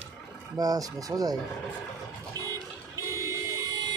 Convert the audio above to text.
बस बस हो जाएगा।